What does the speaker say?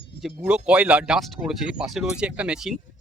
যে গুঁড়ো কয়লা ডাস্ট করেছে, পাশে রয়েছে একটা মেশিন।